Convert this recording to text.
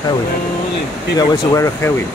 Heavy. Yeah, it's very heavy.